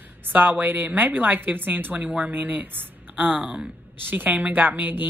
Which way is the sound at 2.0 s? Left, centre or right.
Right.